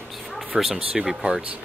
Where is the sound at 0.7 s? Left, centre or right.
Right.